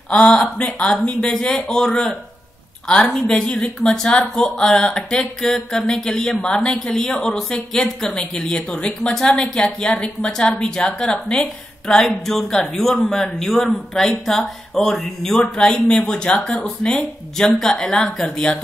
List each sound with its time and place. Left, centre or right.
0.1 s speech: centre